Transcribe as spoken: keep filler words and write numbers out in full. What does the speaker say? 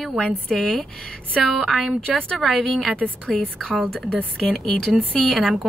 Wednesday. So I'm just arriving at this place called The Skin Agency, and I'm going